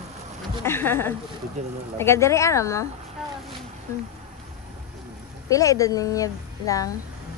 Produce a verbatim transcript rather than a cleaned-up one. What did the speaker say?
Taga diri ara mo? Hmm. Pila edad ninyo lang?